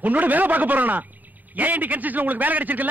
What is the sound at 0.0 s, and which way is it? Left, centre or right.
A man's voice, right.